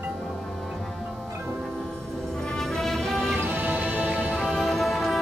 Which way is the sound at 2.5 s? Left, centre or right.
Centre.